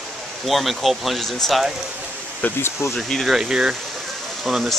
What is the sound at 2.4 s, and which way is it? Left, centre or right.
Speech, left.